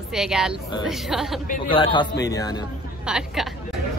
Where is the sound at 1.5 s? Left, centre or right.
Centre.